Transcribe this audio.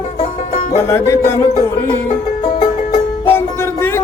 গলা দিতাম দড়ি। পন্থের দিক।